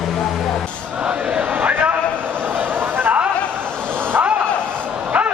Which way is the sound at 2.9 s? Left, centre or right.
Right.